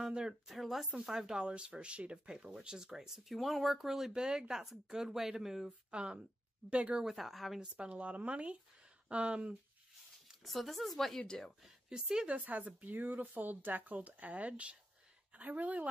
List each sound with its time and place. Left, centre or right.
0.0 s speech: centre
0.5 s speech: centre
5.9 s speech: centre
7.1 s speech: centre
7.7 s speech: right
10.4 s speech: centre
11.9 s speech: centre
12.4 s speech: right